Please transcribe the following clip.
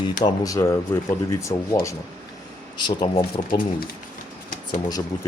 І там уже ви подивіться уважно, що там вам пропонують. Це може бути.